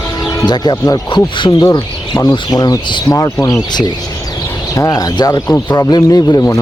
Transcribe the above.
যাকে আপনার খুব সুন্দর মানুষ মনে হচ্ছে, স্মার্ট মনে হচ্ছে, হ্যাঁ, যার কোনো প্রবলেম নেই বলে মনে।